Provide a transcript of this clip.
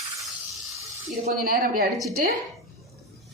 இது கொஞ்சம் நேரம் அப்படி அடிச்சுட்டு.